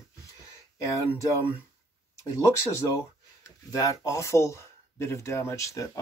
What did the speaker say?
And it looks as though that awful bit of damage that